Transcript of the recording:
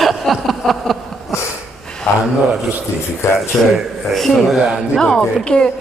Hanno la giustifica, cioè sono grandi. No, perché.